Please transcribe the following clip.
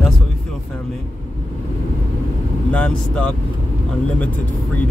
That's what we feel, family. Non-stop, unlimited freedom.